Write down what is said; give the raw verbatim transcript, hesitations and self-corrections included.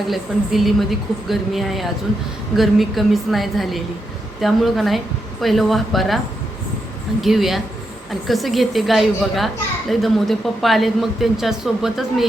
लागले, पण दिल्लीमध्ये खूप गरमी आहे अजून, गरमी कमीच नाही झालेली. त्यामुळं का नाही पहिलं वाफारा घेऊया. आणि कसं घेते गायू बघा, लय दमवते. पप्पा आलेत, मग त्यांच्यासोबतच मी.